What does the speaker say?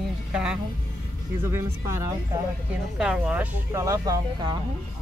De carro. Resolvemos parar o carro aqui no car wash para lavar o carro.